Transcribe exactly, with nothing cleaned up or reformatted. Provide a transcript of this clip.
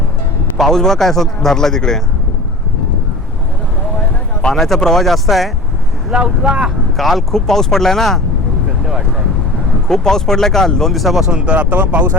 पाऊस बघा काय असं धरलाय तिकडे. पाण्याचा प्रवाह जास्त आहे. काल खूप पाऊस पडलाय ना, खूप पाऊस पडलाय काल दोन दिवसापासून. तर आता पण पाऊस.